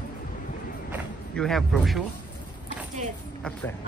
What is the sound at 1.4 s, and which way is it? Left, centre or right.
Speech, centre.